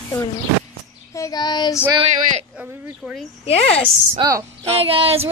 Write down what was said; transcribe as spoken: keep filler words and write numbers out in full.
Hey guys. Wait, wait, wait. Are we recording? Yes. Oh. Hey guys.